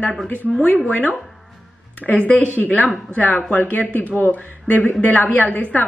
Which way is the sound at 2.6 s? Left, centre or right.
Left.